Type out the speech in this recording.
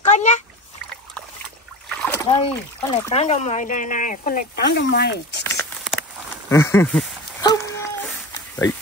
Con nhá. Đây, con này tán cho mày này này, con này tán cho mày. Đấy.